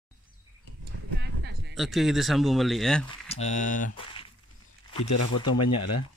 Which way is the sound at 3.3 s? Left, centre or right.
Centre.